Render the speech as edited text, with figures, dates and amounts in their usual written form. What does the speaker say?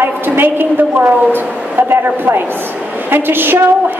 To making the world a better place, and to show